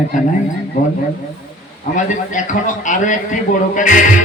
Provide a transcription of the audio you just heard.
কানাই বল। আমাদের এখনো আরো একটি বড় কাজ।